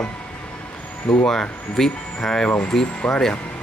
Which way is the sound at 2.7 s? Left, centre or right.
Centre.